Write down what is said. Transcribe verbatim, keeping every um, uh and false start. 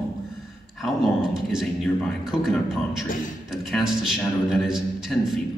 How long is a nearby coconut palm tree that casts a shadow that is ten feet?